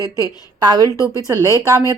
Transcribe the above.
ते टावेल टोपीचं लय काम येत.